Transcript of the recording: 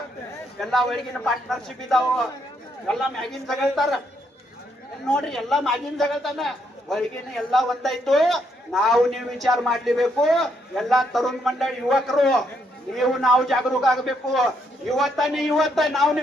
ಎಲ್ಲ ಒಳಗಿನ ಪಾರ್ಟ್ನರ್ಶಿಪ್ ಇದಾವ, ಎಲ್ಲ ಮ್ಯಾಗಿನ ತಗೊಳ್ತಾರ ನೋಡ್ರಿ, ಎಲ್ಲ ಮ್ಯಾಗಿನ ತಗೊಳ್ತಾನ, ಒಳಗಿನ ಎಲ್ಲ ಒಂದಾಯ್ತು. ನಾವು ನೀವು ವಿಚಾರ ಮಾಡ್ಲೇಬೇಕು. ಎಲ್ಲಾ ತರುಣ್ ಮಂಡಳಿ ಯುವಕರು ನೀವು ನಾವು ಜಾಗರೂಕ ಆಗಬೇಕು. ಇವತ್ತ ನಾವು.